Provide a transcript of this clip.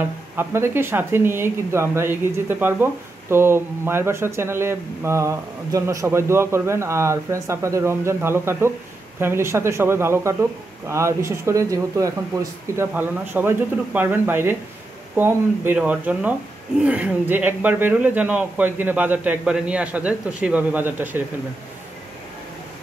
আপনাদেরকে সাথে নিয়েই কিন্তু আমরা এগিয়ে যেতে পারবো। তো মায়ের বাসা চ্যানেলে জন্য সবাই দোয়া করবেন। আর ফ্রেন্ডস, আপনাদের রমজান ভালো কাটুক, ফ্যামিলির সাথে সবাই ভালো কাটুক। আর বিশেষ করে যেহেতু এখন পরিস্থিতিটা ভালো না, সবাই যতটুকু পারবেন বাইরে কম বের হওয়ার জন্য, যে একবার বের হলে যেন কয়েকদিনে বাজারটা একবারে নিয়ে আসা যায়, তো সেইভাবে বাজারটা সেরে ফেলবেন।